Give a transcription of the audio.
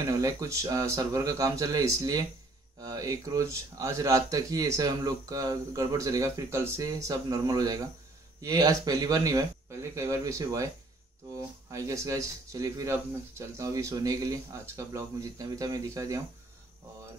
होने वाला है, कुछ सर्वर का काम चल रहा है, इसलिए एक रोज़ आज रात तक ही ऐसे हम लोग का गड़बड़ चलेगा, फिर कल से सब नॉर्मल हो जाएगा। ये आज पहली बार नहीं हुआ है, पहले कई बार भी ऐसे हुआ है। तो I guess guys चलिए फिर अब मैं चलता हूँ अभी सोने के लिए। आज का ब्लॉग में जितना भी था मैं दिखा दिया हूँ और।